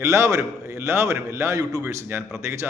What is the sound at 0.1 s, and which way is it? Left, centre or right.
Speech, right.